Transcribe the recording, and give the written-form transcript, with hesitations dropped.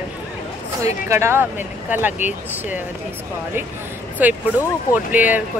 So ఇక్కడ వెనక luggage తీసుకోవాలి. సో ఇప్పుడు పోర్ట్ బ్లేయర్కి.